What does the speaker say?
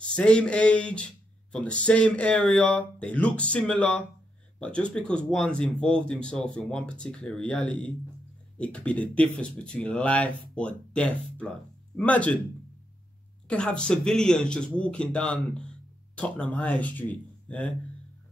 Same age, from the same area, they look similar, but just because one's involved himself in one particular reality, it could be the difference between life or death, blood. Imagine, you could have civilians just walking down Tottenham High Street, yeah?